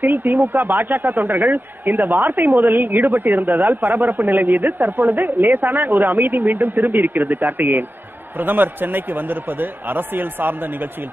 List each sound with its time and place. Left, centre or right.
0.0 s a man's voice: right